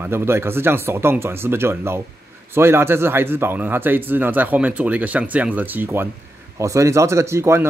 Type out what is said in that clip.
对不对？可是这样手动转是不是就很 low？所以啦，这只孩之宝呢，它这一只呢，在后面做了一个像这样子的机关，好，所以你只要这个机关呢。